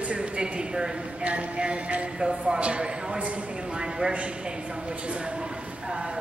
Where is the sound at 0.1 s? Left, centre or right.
Right.